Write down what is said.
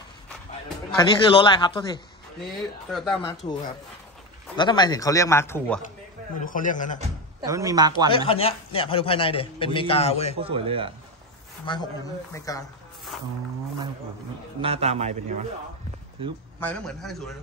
คันนี้คือรถอะไรครับโทษที นี่ Toyota Mark II ครับ แล้วทำไมถึงเขาเรียก Mark II อ่ะ ไม่รู้เขาเรียกงั้นอ่ะ แล้วมันมี Mark 1 เฮ้ยคันเนี้ยเนี่ยภายดูภายในเด็เป็นเมกาเว้ย โคตรสวยเลยอ่ะ ไม้หกหลุมเมกา อ๋อไม้หกหลุมหน้าตาไม้เป็นไงวะ ไม้ไม่เหมือน510เลย.